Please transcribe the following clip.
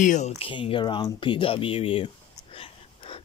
Real king around PWU.